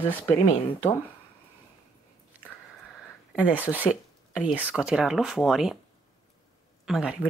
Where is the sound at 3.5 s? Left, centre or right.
Centre.